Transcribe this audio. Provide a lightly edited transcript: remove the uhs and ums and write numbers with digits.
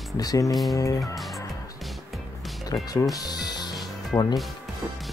Di sini Traxxas Phonic.